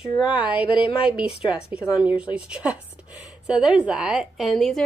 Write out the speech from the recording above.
Dry, but it might be stressed because I'm usually stressed. So there's that. And these are